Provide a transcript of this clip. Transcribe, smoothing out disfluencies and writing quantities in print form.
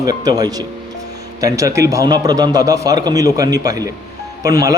व्यक्त व्हायची. त्यांच्यातील भावनाप्रधान दादा फार कमी लोकांनी पाहिले, पण मला.